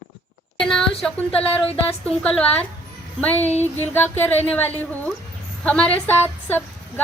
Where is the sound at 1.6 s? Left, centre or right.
Left.